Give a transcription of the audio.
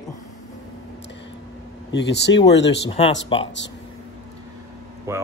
You can see where there's some high spots. Well,